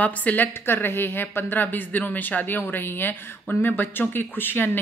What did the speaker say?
आप सिलेक्ट कर रहे हैं, 15-20 दिनों में शादियां हो रही हैं, उनमें बच्चों की खुशियां।